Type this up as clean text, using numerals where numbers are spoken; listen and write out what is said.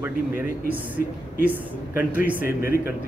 कबड्डी मेरे इस कंट्री से, मेरी कंट्री।